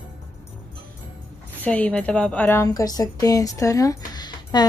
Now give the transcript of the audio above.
सही, मतलब आप आराम कर सकते हैं इस तरह।